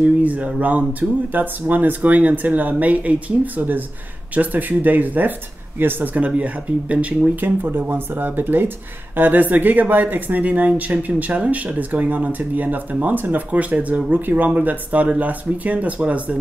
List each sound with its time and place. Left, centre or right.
0.0 s speech: right